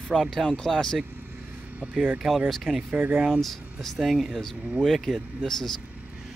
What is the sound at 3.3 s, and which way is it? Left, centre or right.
Speech, centre.